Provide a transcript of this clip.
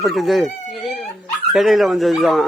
பட்டது இடையில வந்தது தான்.